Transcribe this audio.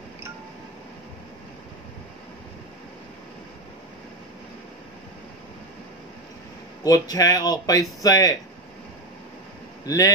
กดแชร์ออกไปแซ่